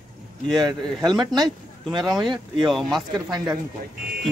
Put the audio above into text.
ইয়ে হেলমেট নাই, তুমি আর আমি ইয়ে মাস্কের ফাইনটা এখন করো।